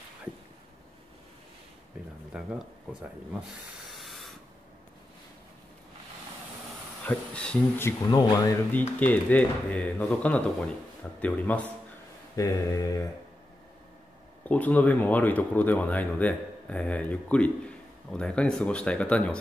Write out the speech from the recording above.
はい、ベランダがございます。はい、新築の 1LDK で、のどかなところになっております。交通の便も悪いところではないので、ゆっくり穏やかに過ごしたい方にお